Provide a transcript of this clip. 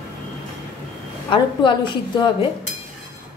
আর একটু আলু সিদ্ধ হবে।